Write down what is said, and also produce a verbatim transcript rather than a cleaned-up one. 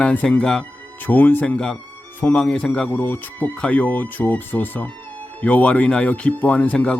생각, 좋은 생각, 소망의 생각으로 축복하여 주옵소서. 여호와로 인하여 기뻐하는 생각.